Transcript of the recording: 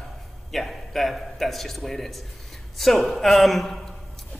Yeah, that's just the way it is. So.